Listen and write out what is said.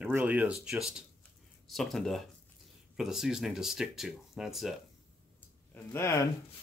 It really is just something for the seasoning to stick to. That's it. And then